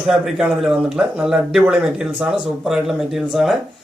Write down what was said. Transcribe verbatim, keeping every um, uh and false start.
Fabric ആണ് ഇതിൽ വന്നിട്ടുള്ളത്. നല്ല അടിപൊളി മെറ്റീരിയൽസ് ആണ്, സൂപ്പർ ആയിട്ടുള്ള മെറ്റീരിയൽസ് ആണ്.